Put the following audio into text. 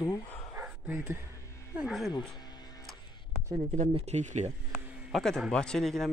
Neydi? Ha, güzel oldu. Bahçeyle ilgilenmek keyifli ya. Hakikaten bahçeyle ilgilenmek.